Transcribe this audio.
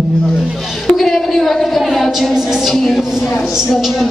We're gonna have a new record coming out June 16th, so that should be